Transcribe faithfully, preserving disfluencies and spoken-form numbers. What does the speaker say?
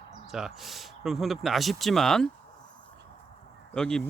자, 그럼 송 대표님 아쉽지만 여기.